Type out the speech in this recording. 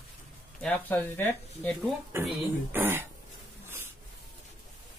F such that A to B.